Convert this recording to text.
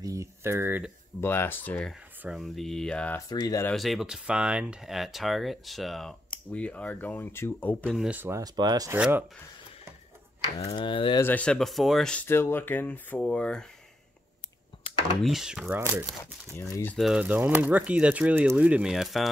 The third blaster from the three that I was able to find at Target. So we are going to open this last blaster up. As I said before, still looking for Luis Robert. You know, he's the only rookie that's really eluded me. I